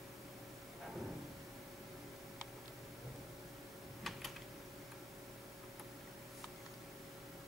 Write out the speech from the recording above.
(no speech)